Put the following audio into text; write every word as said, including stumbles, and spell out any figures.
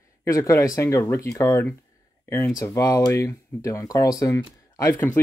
Here's a Kodai Senga rookie card. Aaron Civale, Dylan Carlson. I've completed.